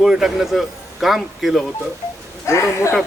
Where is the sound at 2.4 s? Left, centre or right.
Left.